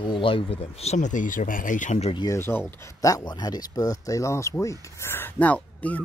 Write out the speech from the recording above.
All over them. Some of these are about 800 years old. That one had its birthday last week. Now, the